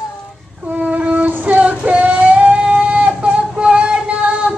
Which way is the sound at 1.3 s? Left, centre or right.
Right.